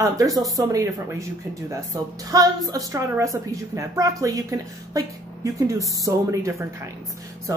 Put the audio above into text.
There's so many different ways you can do this. So tons of Strada recipes. You can add broccoli. You can do so many different kinds. So